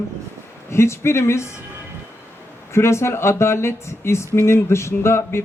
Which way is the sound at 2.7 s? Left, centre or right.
Left.